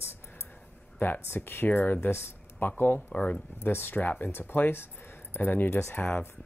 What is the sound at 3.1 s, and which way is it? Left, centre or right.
Speech, left.